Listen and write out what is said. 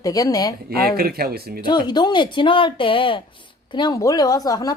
되겠네. 아유, 예, 그렇게 하고 있습니다. 저 이 동네 지나갈 때 그냥 몰래 와서 하나.